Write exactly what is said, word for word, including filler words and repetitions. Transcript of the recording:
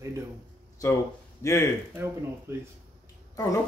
They do. So, yeah. Hey, open those, please. Oh, no.